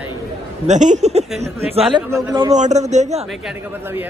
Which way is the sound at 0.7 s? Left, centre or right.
Right.